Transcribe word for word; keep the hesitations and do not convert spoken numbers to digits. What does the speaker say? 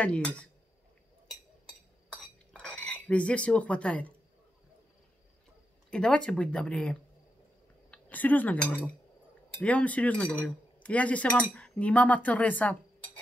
Есть. Везде всего хватает. И давайте быть добрее. Серьезно говорю. Я вам серьезно говорю. Я здесь вам не мама Тереса.